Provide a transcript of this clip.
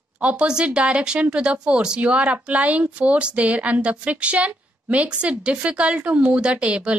Opposite direction to the force. You are applying force there and the friction makes it difficult to move the table.